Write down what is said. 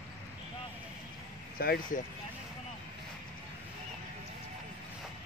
Side से।